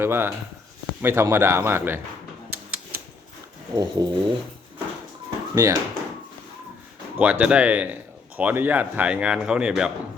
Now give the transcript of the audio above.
เลยว่าไม่ธรรมดามากเลย โอ้โห เนี่ย กว่าจะได้ขออนุญาตถ่ายงานเขาเนี่ยแบบ